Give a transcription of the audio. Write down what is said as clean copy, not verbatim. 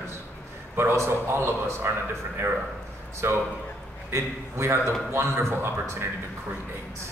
But also all of us are in a different era. So we had the wonderful opportunity to create.